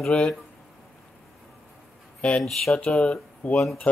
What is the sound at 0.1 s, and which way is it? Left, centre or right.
Speech, centre.